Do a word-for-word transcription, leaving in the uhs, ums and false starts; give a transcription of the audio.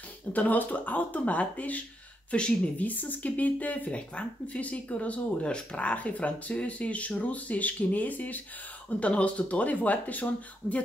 Und dann hast du automatisch verschiedene Wissensgebiete, vielleicht Quantenphysik oder so, oder Sprache, Französisch, Russisch, Chinesisch. Und dann hast du da die Worte schon und jetzt